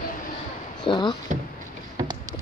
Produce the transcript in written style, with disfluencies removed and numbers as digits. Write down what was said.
So.